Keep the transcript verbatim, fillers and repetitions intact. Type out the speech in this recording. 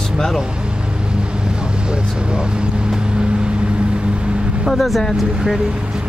Metal. You know, it's a rough. Well, it doesn't have to be pretty.